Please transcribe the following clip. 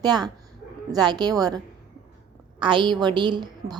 त्या जागेवर आई, वडील.